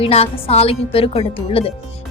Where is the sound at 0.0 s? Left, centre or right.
Left.